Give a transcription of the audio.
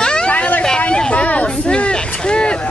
Tyler, find your balls.